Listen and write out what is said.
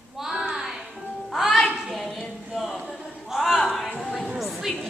Wine. I get it, the wine. Like you're sleeping.